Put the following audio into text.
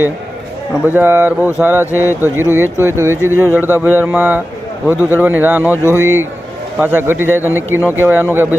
પણ બજાર બહુ સારા છે, તો જીરું વેચવું હોય તો વેચી દેજો. ચડતા બજારમાં વધુ ચડવાની રાહ ન જોવી, પાછા ઘટી જાય તો નક્કી ન કહેવાય આનું કે.